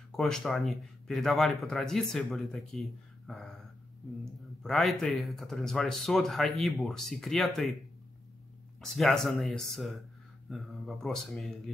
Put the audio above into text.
Кое-что они передавали по традиции, были такие брайты, которые назывались Сод Хаибур, секреты, связанные с вопросами.